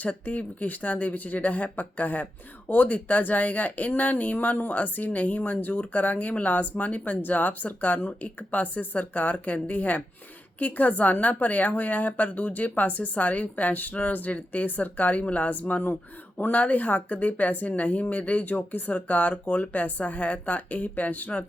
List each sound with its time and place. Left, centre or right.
0.1 s a woman's voice: left